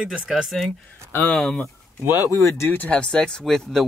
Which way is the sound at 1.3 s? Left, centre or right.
Centre.